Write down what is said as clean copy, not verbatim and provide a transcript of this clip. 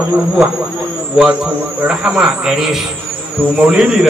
Abubuwa wato rahama gare shi. To maulidi.